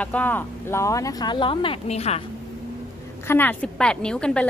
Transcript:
แล้วก็ล้อนะคะ ล้อแม็กนี่ค่ะ ขนาด 18 นิ้วกันไปเลย